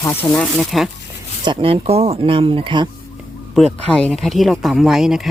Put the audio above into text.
ภาชนะนะคะ จากนั้นก็นำนะคะ เปลือกไข่นะคะที่เราตำไว้นะคะ